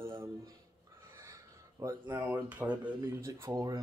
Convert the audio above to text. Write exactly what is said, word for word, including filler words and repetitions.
Um, like now I play a bit of music for him.